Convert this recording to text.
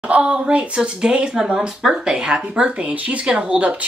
Alright, so today is my mom's birthday. Happy birthday, and she's gonna hold up